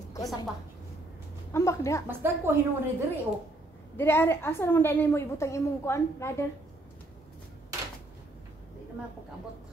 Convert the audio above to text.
Isa pa. Ambak diha. Mas dagko hinuon ni diri oh. Dire are asa naman dai mo ibutang imong kuan, ladder. Di naman ako kaabot.